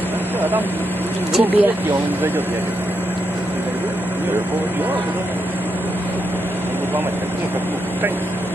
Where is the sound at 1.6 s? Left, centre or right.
Right.